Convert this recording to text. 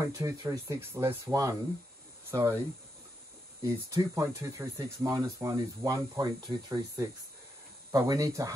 236 less 1, sorry, is 2.236 minus 1 is 1.236. But we need to